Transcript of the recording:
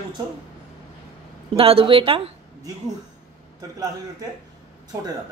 पूछो। दादू बेटा। जीगू third class में थे, छोटे दादा।